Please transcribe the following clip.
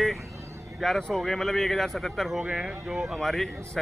1100 हो गए, मतलब 1077 हो गए हैं जो हमारी।